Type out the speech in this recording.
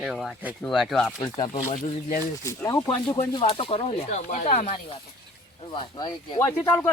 એ વાત એટલું વાતો આપણું તો આપણે મજૂરી જ લેવી હતી. એટલે હું ખોંજી ખોંજી વાતો કરો લ્યા. એ તો અમારી વાતો. વાંચવાની. ઓયથી ચાલુ.